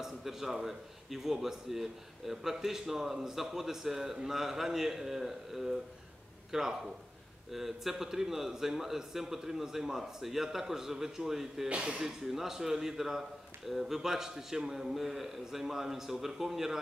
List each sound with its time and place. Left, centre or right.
0.0 s speech: centre
11.7 s speech: right
12.0 s speech: centre